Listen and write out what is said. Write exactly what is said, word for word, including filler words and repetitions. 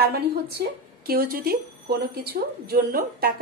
তার মানে হচ্ছে কেউ যদি কোনো কিছু জন্য টাকা।